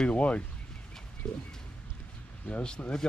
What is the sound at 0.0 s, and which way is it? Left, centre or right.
Speech, left.